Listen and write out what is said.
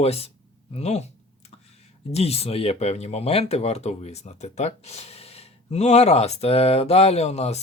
Ось, ну, дійсно є певні моменти, варто визнати, так? Ну, гаразд. Далі у нас.